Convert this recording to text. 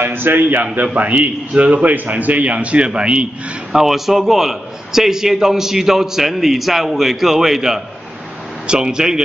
生氧的反应，这是会产生氧气的反应。啊，我说过了，这些东西都整理在我给各位的总整理的。